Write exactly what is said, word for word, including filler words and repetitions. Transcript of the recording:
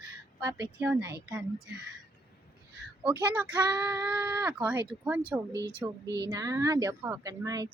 ว่าไปเที่ยวไหนกันจ้า โอเคเนาะค่ะ ขอให้ทุกคนโชคดีโชคดีนะ เดี๋ยวพ้อกันใหม่